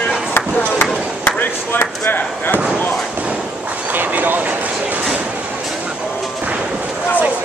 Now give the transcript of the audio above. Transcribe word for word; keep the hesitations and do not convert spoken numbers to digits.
Breaks like that, that's why. Can't beat all of them.